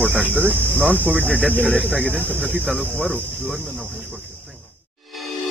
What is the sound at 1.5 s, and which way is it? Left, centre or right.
Speech, left.